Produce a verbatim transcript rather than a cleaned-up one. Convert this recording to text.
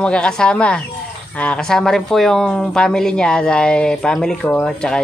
Magkakasama. Ah, kasama rin po yung family niya, dahil family ko, tsaka.